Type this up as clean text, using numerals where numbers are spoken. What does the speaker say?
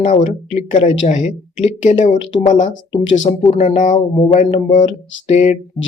Click करायचे आहे. Click केल्यावर तुम्हाला तुमचे संपूर्ण नाव, mobile number, state,